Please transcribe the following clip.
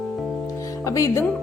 അപ്പോൾ ഇതും